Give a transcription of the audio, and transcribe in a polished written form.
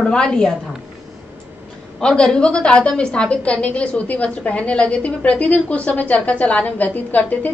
छुड़वा लिया था और गरीबों का तारतम्य स्थापित करने के लिए सूती वस्त्र पहनने लगे थे। वे प्रतिदिन कुछ समय चरखा चलाने में व्यतीत करते थे।